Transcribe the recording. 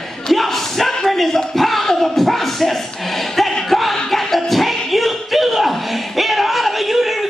Your suffering is a part of the process that God got to take you through in order for you to